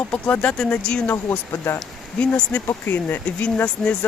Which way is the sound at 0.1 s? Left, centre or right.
Left.